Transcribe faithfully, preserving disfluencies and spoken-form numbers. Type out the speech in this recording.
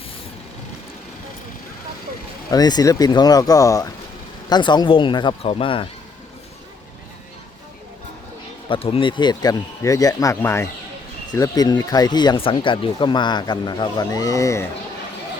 ตอนนี้ศิลปินของเราก็ ทั้งสองวงนะครับ เขามา ปฐมนิเทศกันเยอะแยะมากมาย ศิลปินใครที่ยังสังกัดอยู่ก็มากันนะครับ วันนี้